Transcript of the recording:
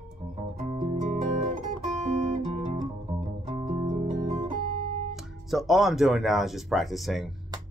So all I'm doing now is just practicing.